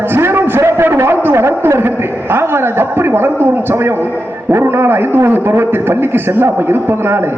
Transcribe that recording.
சீரும் சிறப்போடு வாழ்ந்து வளர்ந்து வருகின்றேன். ஆமா ராஜா. அப்படி வளர்ந்து வரும் சமயம் ஒரு நாள் 5 வயது பருவத்தில் பள்ளிக்கு செல்லாமல் இருப்பதனாலே.